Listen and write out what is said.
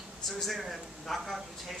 So is there a knockout mutation?